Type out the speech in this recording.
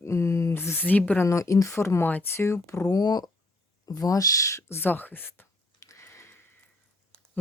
зібрано інформацію про ваш захист.